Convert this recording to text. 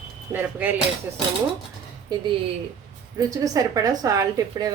మిరపకాయలు వేసేసాము. ఇది రుచికి సరిపడా సాల్ట్ ఇప్పుడే.